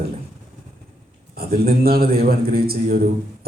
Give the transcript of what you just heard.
അതിൽ നിന്നാണ് ദൈവം അനുഗ്രഹിച്ച ഈ ഒരു.